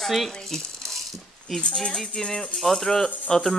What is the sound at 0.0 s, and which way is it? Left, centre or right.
Speech, centre.